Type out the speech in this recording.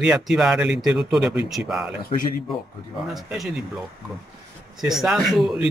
Riattivare l'interruttore principale. Una specie di blocco, tipo. Una specie di blocco. Se sta su.